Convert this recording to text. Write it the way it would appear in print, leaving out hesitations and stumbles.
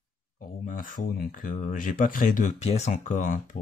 Room info, donc j'ai pas créé de pièces encore, hein, pour